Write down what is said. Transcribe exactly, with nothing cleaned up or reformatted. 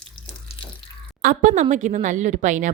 അപ്പം നമുക്കിന്ന് നല്ലൊരു പൈനാപ്പിൾ.